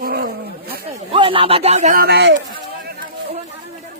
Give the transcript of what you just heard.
ওই নাম্বার দাও।